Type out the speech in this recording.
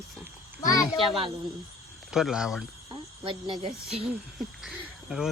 મરચા વાલું. કેટલા વળી? વડનગર. રોજ.